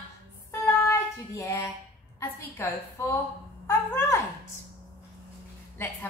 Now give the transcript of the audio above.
Fly through the air as we go for a ride. Let's have